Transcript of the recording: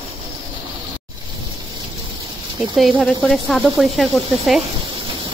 এই তো এইভাবে করে ছাদও পরিষ্কার করতেছে।